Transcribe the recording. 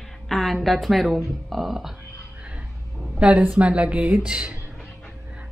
And that's my room. That is my luggage.